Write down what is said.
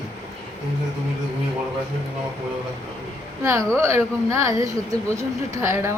তুমি যদি ঘুমিয়ে পড়ো, ব্যাস, আমার খবর রাখতে হবে। না গো, এরকম না, আজ সত্যি প্রচণ্ড টায়ার্ড।